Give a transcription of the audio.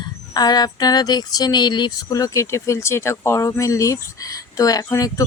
আর আপনারা দেখছেন এই লিভসগুলো কেটে ফেলছে, এটা গরমের লিভস, তো এখন একটু।